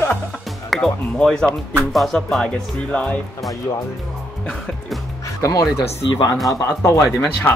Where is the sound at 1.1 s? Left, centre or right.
Centre.